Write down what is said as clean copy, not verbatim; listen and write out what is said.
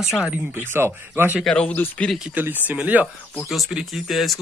Passarinho, pessoal. Eu achei que era ovo dos periquitos ali em cima ali, ó. Porque os periquitos, eles